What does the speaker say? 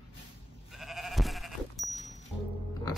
I